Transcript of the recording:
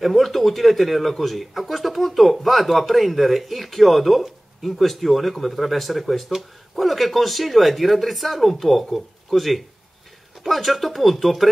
È molto utile tenerla così. A questo punto vado a prendere il chiodo in questione, come potrebbe essere questo. Quello che consiglio è di raddrizzarlo un poco, così. Poi a un certo punto